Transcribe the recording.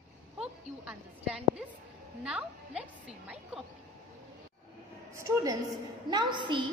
Hope you understand this. Now let's see my copy. Students, now see.